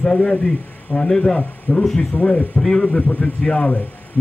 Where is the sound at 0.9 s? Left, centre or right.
Left.